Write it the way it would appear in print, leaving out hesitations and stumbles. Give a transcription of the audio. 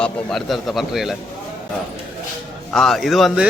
பார்ப்போம் அடுத்தடுத்த பற்றையில். இது வந்து.